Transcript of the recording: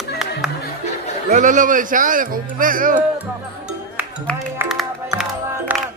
เร็ว เร็ว เร็ว ไม่ช้า เดี๋ยวเขาแน่เร็ว